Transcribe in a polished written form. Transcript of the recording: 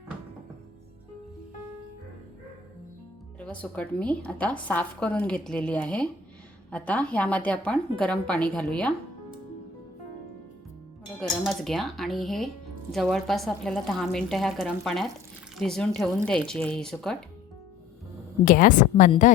सर्व सुकट मी आता साफ करून घेतलेली आहे. आता ह्यामध्ये आपण गरम पाणी घालूया. थोडं गरमच घ्या आणि हे जवळपास आपल्याला 10 मिनटं ह्या गरम पाण्यात भिजून ठेवून द्यायची आहे ही सुकट. गॅस मंद.